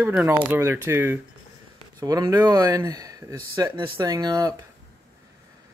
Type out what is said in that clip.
And all's over there too. So what I'm doing is setting this thing up.